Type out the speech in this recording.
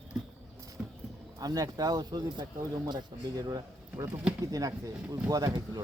আপনি একটা, ও সজীব একটা, ওই জম্মর একটা বেগের, ওরা তো পুটকিতে নাকছে, ওই গোয়া দেখাইছিল।